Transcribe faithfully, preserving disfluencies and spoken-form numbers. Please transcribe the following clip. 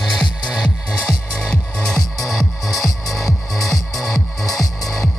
(no speech)